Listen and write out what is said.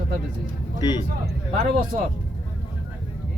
কি? 12 বছর।